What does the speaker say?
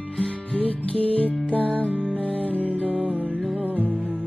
Y quítame el dolor.